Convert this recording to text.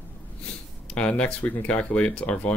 Next, we can calculate our volume.